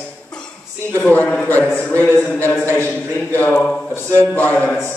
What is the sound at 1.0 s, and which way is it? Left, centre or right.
Speech, left.